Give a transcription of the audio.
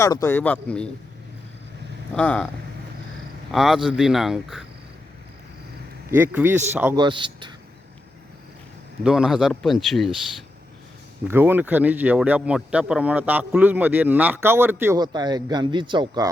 काढतोय बातमी. हां, आज दिनांक 21 ऑगस्ट 2025. गौण खनिज एवढ्या मोठ्या प्रमाणात अकलूजमध्ये नाकावरती होत आहे, गांधी चौकात.